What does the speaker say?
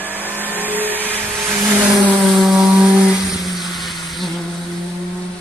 (no speech)